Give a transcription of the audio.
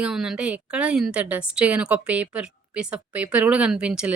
ఉందంటే ఎక్కడ ఇంత డస్ట్ గాని ఒక paper, piece of paper కూడా కనిపించలేదు.